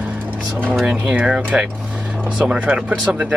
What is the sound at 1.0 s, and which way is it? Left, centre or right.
Speech, centre.